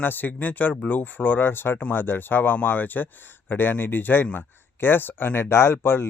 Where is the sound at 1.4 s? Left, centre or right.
Left.